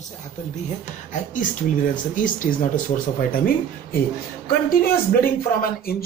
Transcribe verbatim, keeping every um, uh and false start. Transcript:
Apple भी है and yeast will be answer. Yeast is not a source of vitamin A. Continuous bleeding from an injury.